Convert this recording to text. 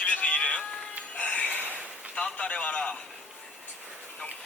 집에서 일해요? 다음 달에 와라. 형.